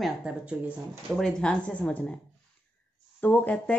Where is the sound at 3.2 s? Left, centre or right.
Left.